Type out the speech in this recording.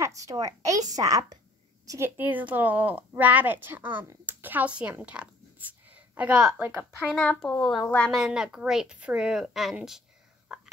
Pet store ASAP to get these little rabbit calcium tablets. I got like a pineapple, a lemon, a grapefruit, and